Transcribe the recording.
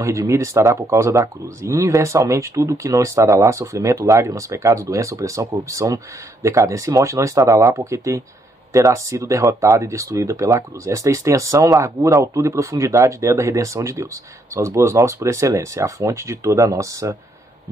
Redimida estará por causa da cruz. E inversamente, tudo que não estará lá, sofrimento, lágrimas, pecados, doença, opressão, corrupção, decadência e morte, não estará lá porque terá sido derrotada e destruída pela cruz. Esta extensão, largura, altura e profundidade da redenção de Deus. São as boas novas por excelência, a fonte de toda a nossa